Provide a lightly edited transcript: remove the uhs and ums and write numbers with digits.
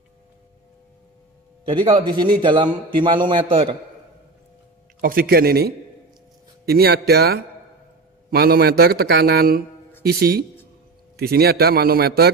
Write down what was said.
Jadi kalau di sini di manometer oksigen ini ada manometer tekanan isi, di sini ada manometer.